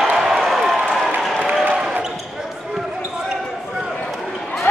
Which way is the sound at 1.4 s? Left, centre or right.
Right.